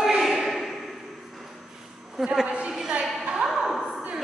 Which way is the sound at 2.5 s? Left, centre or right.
Right.